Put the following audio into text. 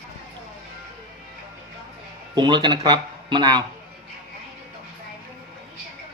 ปรุงรสกันนะครับ มะนาว